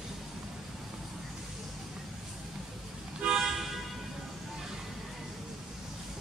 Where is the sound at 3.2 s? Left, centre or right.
Centre.